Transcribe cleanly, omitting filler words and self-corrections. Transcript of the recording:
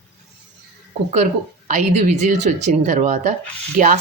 కుక్కర్కు 5 whistles వచ్చిన తర్వాత gas.